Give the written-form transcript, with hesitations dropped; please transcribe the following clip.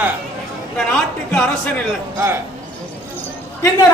இந்த நாட்டுக்கு அரசன் இல்லை. இந்த.